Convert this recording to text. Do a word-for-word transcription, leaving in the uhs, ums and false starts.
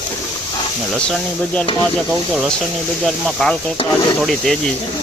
અને લસણની બજારમાં આજે કહું તો લસણની બજારમાં કાલ કરતાં આજે થોડી તેજી છે.